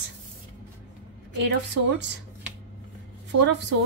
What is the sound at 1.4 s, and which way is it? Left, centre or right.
Speech, right.